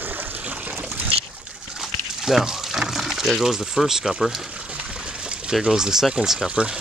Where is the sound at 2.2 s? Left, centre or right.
Centre.